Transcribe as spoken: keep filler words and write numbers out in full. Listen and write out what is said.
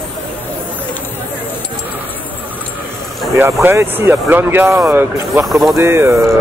Et après, si, il y a plein de gars euh, que je pourrais recommander. Euh,